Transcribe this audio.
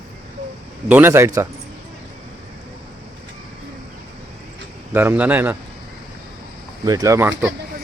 दोन्ही साईडचा धरमदा नाही ना भेटल्यावर मागतो.